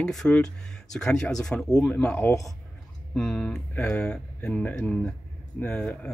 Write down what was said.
Eingefüllt. So kann ich also von oben immer auch in eine